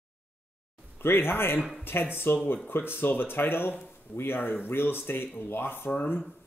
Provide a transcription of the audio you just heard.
Great. Hi, I'm Ted Silva with Quicksilver Title. We are a real estate law firm.